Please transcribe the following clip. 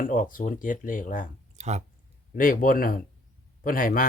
มันออก07เลขล่าง ครับ เลขบนน่ะเพิ่นให้มา